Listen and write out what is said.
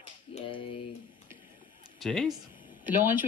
Yay. Jeez. The launch.